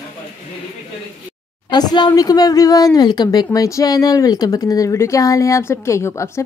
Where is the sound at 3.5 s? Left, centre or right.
Left.